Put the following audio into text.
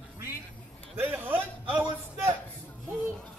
Read. They hunt our steps. Who?